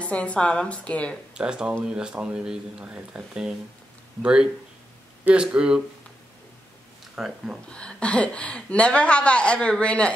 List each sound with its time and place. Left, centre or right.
0.0 s a woman's voice: centre
1.3 s speech: centre
7.2 s speech: centre
7.7 s a woman's voice: centre